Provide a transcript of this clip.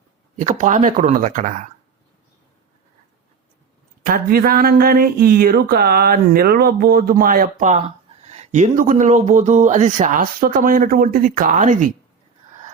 ఇక పాము ఎక్కడున్నది అక్కడ? తద్విధానంగానే ఈ ఎరుక నిల్వబోదు మాయప్ప. ఎందుకు నిల్వబోదు? అది శాశ్వతమైనటువంటిది కానిది.